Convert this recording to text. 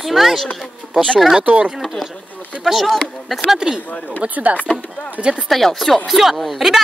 Снимаешь уже? Пошел мотор. Ты пошел? Так смотри, вот сюда встань. Где ты стоял? Все, все, ребята.